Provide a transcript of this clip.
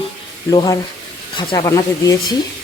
লোহার খাঁচা বানাতে দিয়েছি।